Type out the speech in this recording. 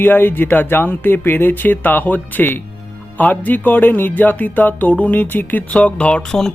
যেটা জানতে পেরেছে তা হচ্ছে, আরজি করে নির্যাতিতা তরুণী চিকিৎসক ধর্ষণ।